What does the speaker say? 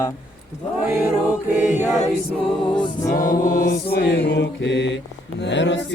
Твої руки я візьму знову в свої руки, не.